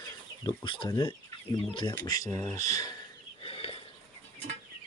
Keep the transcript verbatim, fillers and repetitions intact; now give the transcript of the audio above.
dokuz tane yumurta yapmışlar.